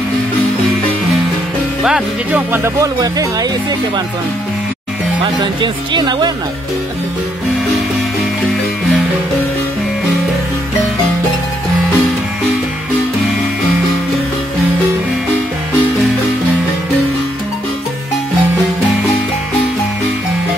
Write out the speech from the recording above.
B'a'ntzun chichun cuando b'ol weqin, ahí sí que b'a'ntzun. B'a'ntzun chin sch'ina wena.